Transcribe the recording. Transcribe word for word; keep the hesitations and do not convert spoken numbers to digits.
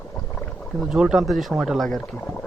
কিন্তু জোল টানতে যে সময়টা লাগে আর কি।